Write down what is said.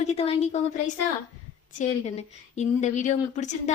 வாங்கிக்கோங்க ப்ரைஸா. சரி கண்ணு, இந்த வீடியோ உங்களுக்கு பிடிச்சிருந்தா.